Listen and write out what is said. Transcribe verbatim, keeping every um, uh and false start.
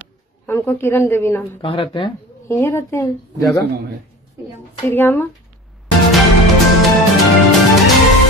हमको किरण देवी नाम है। कहाँ रहते हैं? यहीं रहते हैं। जगह? सिरियामा।